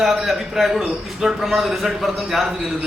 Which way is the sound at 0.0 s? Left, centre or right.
Centre.